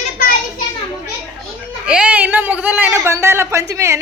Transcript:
ಏ, ಇನ್ನೂ ಮುಗ್ದಲ್ಲ, ಇನ್ನೂ ಬಂದ ಇಲ್ಲ ಪಂಚಮಿ.